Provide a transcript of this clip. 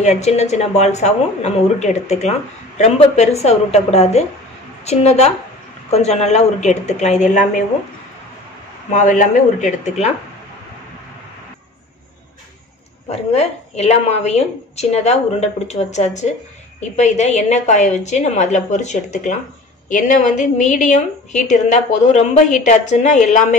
சின்ன சின்ன பால்ஸாகவும் நம்ம உருட்டி எடுத்துக்கலாம். ரொம்ப பெருசாக உருட்டக்கூடாது, சின்னதாக கொஞ்சம் நல்லா உருட்டி எடுத்துக்கலாம். இது எல்லாமே மாவு எல்லாமே உருட்டி எடுத்துக்கலாம். பாருங்கள், எல்லா மாவையும் சின்னதாக உருண்டை பிடிச்சி வச்சாச்சு. இப்போ இதை எண்ணெய் காய வச்சு நம்ம அதில் பொரிச்சு எடுத்துக்கலாம். எண்ணெய் வந்து மீடியம் ஹீட் இருந்தால் போதும். ரொம்ப ஹீட் ஆச்சுன்னா எல்லாமே